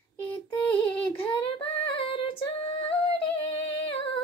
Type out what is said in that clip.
यतै घरबार।